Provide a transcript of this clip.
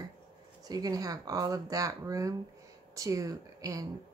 So you're going to have all of that room to and.